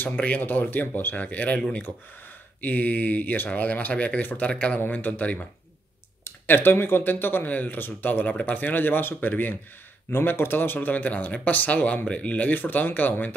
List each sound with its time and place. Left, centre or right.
0.0 s speech: left
2.6 s speech: left
4.5 s speech: centre
4.7 s speech: left
6.2 s speech: left